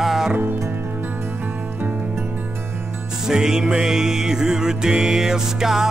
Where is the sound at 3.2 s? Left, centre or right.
Centre.